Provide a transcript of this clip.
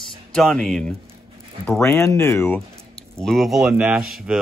Stunning, brand new Louisville and Nashville.